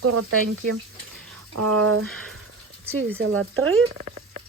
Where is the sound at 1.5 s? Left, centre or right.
Right.